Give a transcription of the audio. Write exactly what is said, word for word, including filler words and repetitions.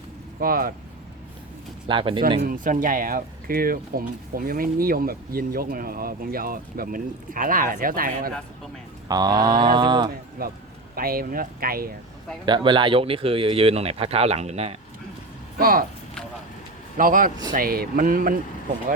ก็ ลากไปนิด ส่วน นึง ส่วนใหญ่อะครับคือผมผมยังไม่นิยมแบบยืนยกมันครับผมจะเอาแบบเหมือนขาลากอะแถวใต้เขา ท่าซูเปอร์แมน อ๋อ ซูเปอร์แมนแบบไปมันก็ไกลอะ แล้วเวลายกนี่คือยืนตรงไหนพักเท้าหลังหรือหน้า ก็เราก็ใส่มันมันผมก็